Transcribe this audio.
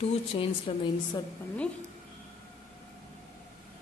2 செயின்ஸில் வந்து இன்சர்ட் பண்ணி.